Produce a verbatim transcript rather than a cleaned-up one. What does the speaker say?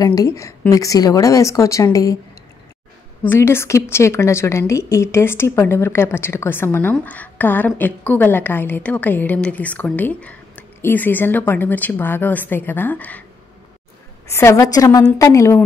అండి, మిక్సీలో కూడా వేసుకోవచ్చండి. వీడియో స్కిప్ చేయకుండా చూడండి. ఈ టేస్టీ పండుమిరపకాయ పచ్చడి కోసం మనం కారం ఎక్కువ గల కాయలు అయితే ఒక ఏడెనిమిది తీసుకోండి. ఈ సీజన్లో పండుమిర్చి బాగా వస్తాయి కదా, సంవత్సరం అంతా నిల్వ.